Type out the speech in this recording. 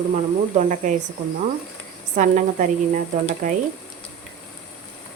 ఇప్పుడు మనము దొండకాయ వేసుకుందాం. సన్నంగా తరిగిన దొండకాయ.